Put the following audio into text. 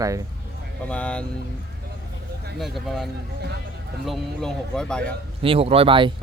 ไหร่ ประมาณ น่าจะประมาณ ผมลง600ใบครับ นี่600ใบ